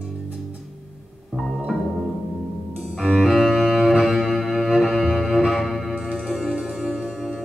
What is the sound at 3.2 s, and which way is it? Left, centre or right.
Cello, centre.